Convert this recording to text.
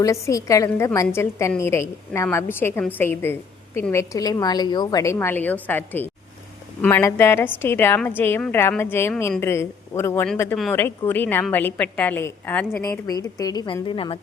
துளசி கலந்த மஞ்சள் தண்ணீரை நாம் அபிஷேகம் செய்து பின் வெற்றிலை மாலையோ வடை மாலையோ சாற்றி மனதார ஸ்ரீ ராமஜெயம் ராமஜெயம் என்று ஒரு 9 முறை கூறி நாம் வழிபட்டாலே ஆஞ்சநேயர் வீடு தேடி வந்து நமக்கு.